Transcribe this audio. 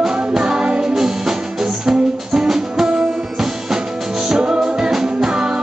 Life is fake to quote. Show them now.